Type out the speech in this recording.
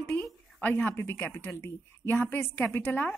T और यहाँ पे भी कैपिटल टी, यहाँ पे कैपिटल आर।